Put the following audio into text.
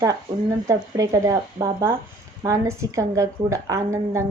ఉన్నప్పుడే కదా బాబా మానసికంగా కూడా ఆనందంగా.